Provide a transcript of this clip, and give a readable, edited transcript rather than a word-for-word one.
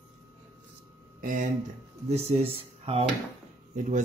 And this is how it was.